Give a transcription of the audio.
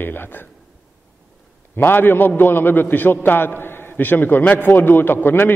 Élet. Mária Magdolna mögött is ott állt, és amikor megfordult, akkor nem